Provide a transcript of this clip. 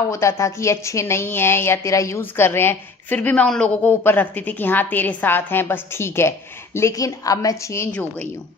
होता था कि अच्छे नहीं हैं या तेरा यूज़ कर रहे हैं, फिर भी मैं उन लोगों को ऊपर रखती थी कि हाँ तेरे साथ हैं बस ठीक है। लेकिन अब मैं चेंज हो गई हूँ।